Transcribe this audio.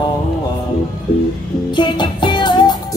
Can you feel it?